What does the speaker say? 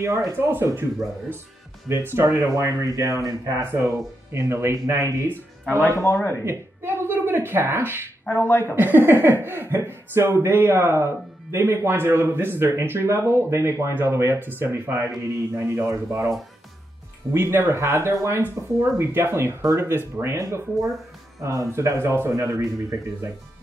It's also two brothers that started a winery down in Paso in the late 90s. I like them already. Yeah, they have a little bit of cash. I don't like them. So they make wines that are a little bit, this is their entry level. They make wines all the way up to $75, $80, $90 a bottle. We've never had their wines before. We've definitely heard of this brand before. So that was also another reason we picked it, is like,